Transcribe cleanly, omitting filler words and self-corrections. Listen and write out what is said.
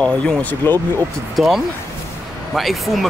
Oh jongens, ik loop nu op de Dam. Maar ik voel me